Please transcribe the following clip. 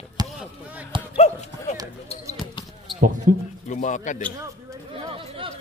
Box 2. Lumakad eh.